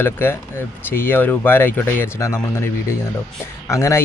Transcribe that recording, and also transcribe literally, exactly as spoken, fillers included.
ചെയ്യുക ഒരു ഉപകാരമായിക്കോട്ടെ വിചാരിച്ചിട്ടാണ് നമ്മളിങ്ങനെ വീഡിയോ ചെയ്യുന്നുണ്ടാവും. അങ്ങനെ.